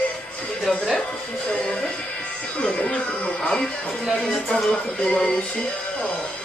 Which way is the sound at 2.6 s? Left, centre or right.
Left.